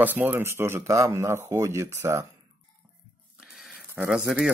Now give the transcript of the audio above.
Посмотрим, что же там находится. Разрез.